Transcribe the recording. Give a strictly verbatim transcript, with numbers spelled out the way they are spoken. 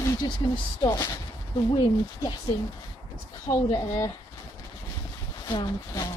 Just going to stop the wind getting its colder air round the farm.